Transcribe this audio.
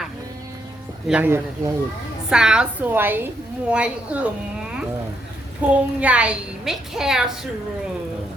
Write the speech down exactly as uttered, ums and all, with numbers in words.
ยังอีกยังอีก สาวสวยมวยอึม เออ พุงใหญ่ไม่แคร์ชู